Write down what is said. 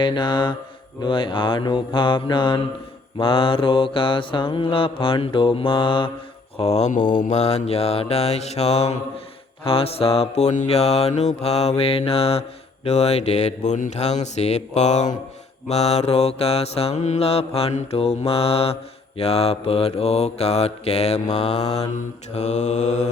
นะ ด้วยอานุภาพนั้น mārokāsaṃ labhantu mā. ขอหมู่มารอย่าได้ช่อง Dasapuññānubhāvena ด้วยเดชบุญทั้ง 10 ป้อง mārokāsaṃ labhantu mā. อย่าเปิดโอกาสแก่มารเทอญ